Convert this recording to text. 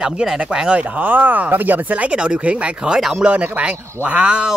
Động dưới này nè các bạn ơi. Đó. Rồi bây giờ mình sẽ lấy cái đầu điều khiển bạn khởi động lên nè các bạn. Wow.